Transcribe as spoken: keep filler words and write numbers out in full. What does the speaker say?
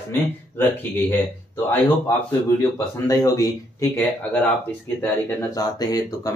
में रखी गई है। तो I hope आपको वीडियो पसंद आई होगी, ठीक है। अगर आप इसकी तैयारी करना चाहते हैं तो।